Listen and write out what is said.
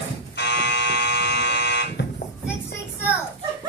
6 weeks old.